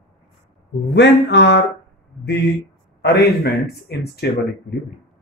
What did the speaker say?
When are the arrangements in stable equilibrium?